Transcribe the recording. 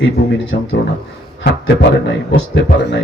এই বমির যন্ত্রণা, হাঁটতে পারে নাই, বসতে পারে নাই।